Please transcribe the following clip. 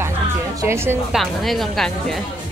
感觉，学生党的那种感觉。